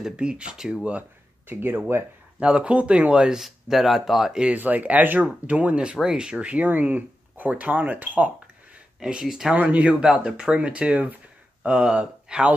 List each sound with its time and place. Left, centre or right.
0.1 s speech: centre
1.5 s speech: right
2.4 s speech: centre
4.6 s speech: right
9.0 s speech: centre
9.5 s speech: right
10.0 s speech: centre